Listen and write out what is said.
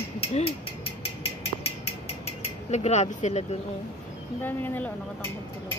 Grabe sila dun, oh. Ang dami nga nila, oh, nakatangkad sila.